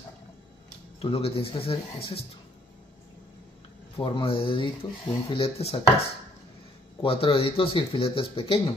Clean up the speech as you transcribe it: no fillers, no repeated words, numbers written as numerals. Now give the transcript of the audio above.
Tú lo que tienes que hacer es esto. Forma de deditos, de un filete sacas 4 deditos y el filete es pequeño.